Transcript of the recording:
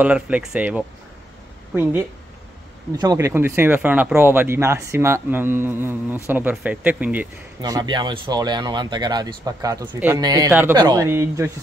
Solarflex Evo. Quindi diciamo che le condizioni per fare una prova di massima non sono perfette, quindi non abbiamo il sole a 90 gradi spaccato sui pannelli. E tardo pomeriggio ci